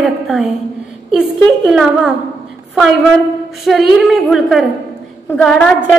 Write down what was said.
रखता है। इसके अलावा फाइबर शरीर में घुलकर गाढ़ा जेल।